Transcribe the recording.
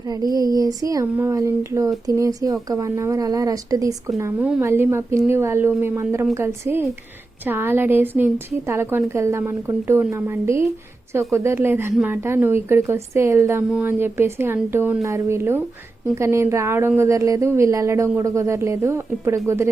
Ready అయ్యేసి అమ్మ వాళ్ళ ఇంట్లో తినేసి ఒక 1 అవర్ అలా రెస్ట్ తీసుకున్నాము. మళ్ళీ మా పిన్ని వాళ్ళు మేమందరం కలిసి చాలా డేస్ నుంచి తలకోనకి వెళ్దాం అనుకుంటూ ఉన్నామండి. సో కుదరలేదన్నమాట. నువ్వు ఇక్కడికి వస్తే వెళ్దాము అని చెప్పేసి అంటూ ఉన్నారు వీళ్ళు. ఇంకా నేను రావడం కుదరలేదు, వీళ్ళు వెళ్ళడం కూడా కుదరలేదు. ఇప్పుడు.